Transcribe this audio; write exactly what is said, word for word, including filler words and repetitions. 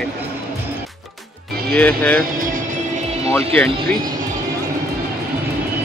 ये है मॉल की एंट्री।